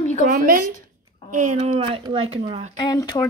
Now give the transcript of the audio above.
You go Grumman and Lycanroc. And Torch.